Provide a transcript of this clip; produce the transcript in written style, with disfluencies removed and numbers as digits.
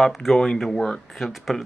Stopped going to work. Let's put it